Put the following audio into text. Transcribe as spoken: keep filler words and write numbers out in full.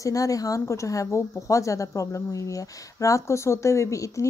से ना रेहान को जो है वो बहुत ज़्यादा प्रॉब्लम हुई हुई है। रात को सोते हुए भी इतनी।